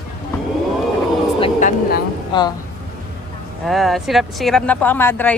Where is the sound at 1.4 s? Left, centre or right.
Left.